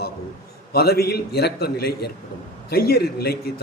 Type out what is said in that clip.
பதவியில் இறக்க நிலை ஏற்படும். கையறு நிலைக்கு.